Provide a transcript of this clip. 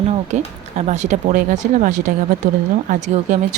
ওকে। আর বাসিটা পড়ে গেছিলো, বাসিটাকে আবার তুলে দিলাম। আজকে ওকে আমি।